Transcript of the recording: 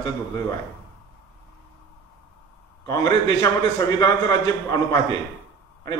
दुर्दैव आहे. काँग्रेस देशामध्ये संविधानाचं राज्य आणू पाहते आणि.